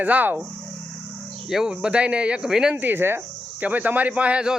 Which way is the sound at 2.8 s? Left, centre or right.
Right.